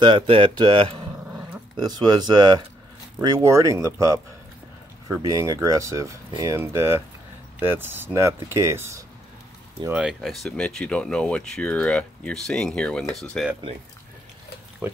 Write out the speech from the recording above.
Thought that this was rewarding the pup for being aggressive, and that's not the case. You know, I submit you don't know what you're seeing here when this is happening. What